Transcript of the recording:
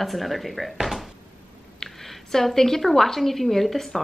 That's another favorite. So thank you for watching if you made it this far.